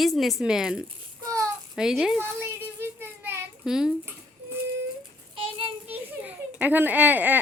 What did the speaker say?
Businessman এই যে। এখন।